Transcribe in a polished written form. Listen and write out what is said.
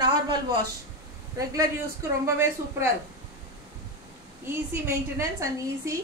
Normal wash, regular யூஸ்க்கு ரொம்பவே சூப்பராக இருக்கும். Easy maintenance and easy.